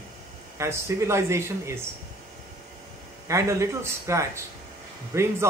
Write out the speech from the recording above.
as civilization is, and a little scratch brings